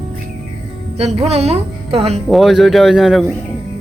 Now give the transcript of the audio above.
যখন বুনমু তখন। ওই যে ওইটা ওই যে।